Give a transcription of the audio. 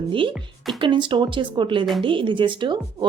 ఇక్కడ నేను స్టోర్ చేసుకోవట్లేదండి, ఇది జస్ట్.